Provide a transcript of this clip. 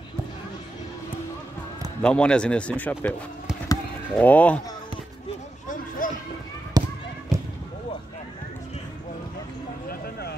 Dá um bonezinho assim, um chapéu. Ó.